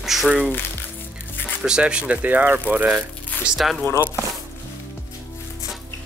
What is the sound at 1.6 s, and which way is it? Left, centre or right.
Speech, centre.